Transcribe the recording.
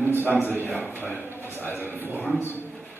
25 Jahre Fall des Eisernen Vorhangs.